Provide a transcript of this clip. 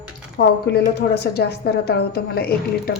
पाव किलोला थोडंसं जास्त रताळं होतं, मला 1 लिटर.